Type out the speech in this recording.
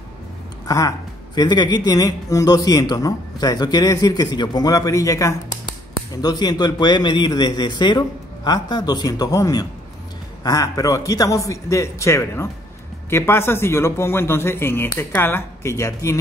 Ajá, fíjense que aquí tiene un 200, ¿no? O sea, eso quiere decir que si yo pongo la perilla acá en 200, él puede medir desde 0 hasta 200 ohmios. Ajá, pero aquí estamos de chévere, ¿no? ¿Qué pasa si yo lo pongo entonces en esta escala que ya tiene